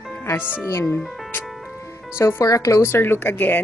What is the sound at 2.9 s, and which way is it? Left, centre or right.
Speech, left.